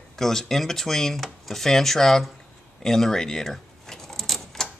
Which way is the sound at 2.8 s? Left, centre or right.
Centre.